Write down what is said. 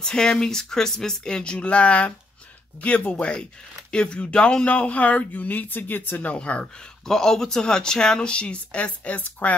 Tammy's Christmas in July giveaway. If you don't know her, you need to get to know her. Go over to her channel. She's SS.